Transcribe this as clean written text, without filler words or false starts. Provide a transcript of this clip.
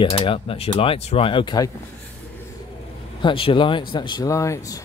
Yeah, that's your lights. Right, okay. That's your lights, that's your lights.